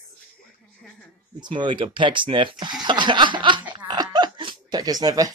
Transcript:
It's more like a peck sniff. Peck a sniffer.